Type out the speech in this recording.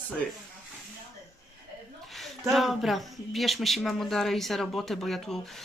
Dobra, bierzmy się, mamo, dalej za robotę, bo ja tu.